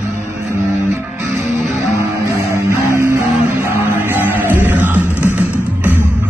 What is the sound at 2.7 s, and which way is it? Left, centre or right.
Music, right.